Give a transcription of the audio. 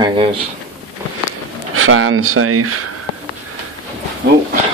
There goes. Fan safe. Oh.